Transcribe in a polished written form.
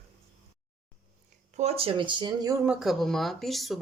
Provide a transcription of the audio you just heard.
Poğaçam için yoğurma kabıma bir su